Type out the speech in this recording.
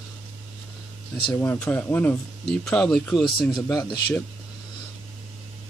I said one of the probably coolest things about the ship.